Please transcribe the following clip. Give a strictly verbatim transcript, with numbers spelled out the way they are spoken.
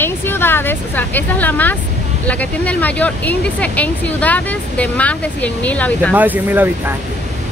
En ciudades, o sea, esta es la más, la que tiene el mayor índice en ciudades de más de cien mil habitantes. De más de cien mil habitantes.